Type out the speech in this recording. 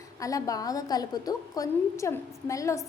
అలా బాగా కలుపుతూ కొంచెం స్మెల్ వస్తుంది.